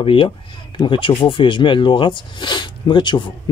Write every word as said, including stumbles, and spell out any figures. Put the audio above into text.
كما كتشوفوا فيه جميع اللغات كما كتشوفوا.